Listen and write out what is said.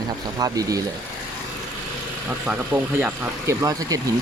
นะครับ สภาพดีๆเลย น็อตฝากระโปรงขยับครับ เก็บรอยสะเก็ดหิน